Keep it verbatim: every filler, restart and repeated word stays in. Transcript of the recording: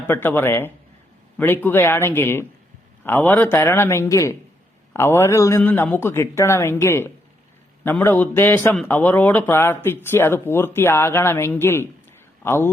പ്പെട്ടവരെ വിളിക്കുകയാണെങ്കിൽ അവർ തരണമെങ്കിൽ, അവരിൽ നിന്ന് നമുക്ക് കിട്ടണമെങ്കിൽ, നമ്മുടെ ഉദ്ദേശം അവരോട് പ്രാർത്ഥിച്ച് അത് പൂർത്തിയാകണമെങ്കിൽ.